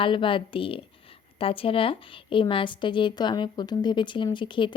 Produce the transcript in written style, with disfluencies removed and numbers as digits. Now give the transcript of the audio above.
ডাল ভাত দিয়ে। তাছাড়া এই মাছটা যেহেতু আমি প্রথম ভেবেছিলাম যে খেতে।